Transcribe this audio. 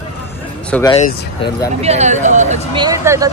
So guys, Ramzan के time पे अजमेर दरगाह।